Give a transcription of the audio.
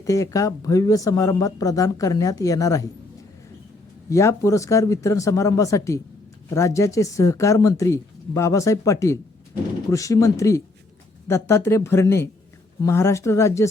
येथे एका भव्य समारंभात प्रदान करण्यात येणार आहे. या पुरस्कार वितरण समारंभासाठी राज्याचे सहकार मंत्री बाबासाहेब पाटील, कृषी मंत्री दत्तात्रय भरणे, महाराष्ट्र राज्य.